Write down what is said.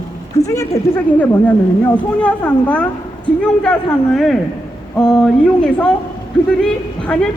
그 중에 대표적인 게 뭐냐면요, 소녀상과 징용자상을 이용해서 그들이 반일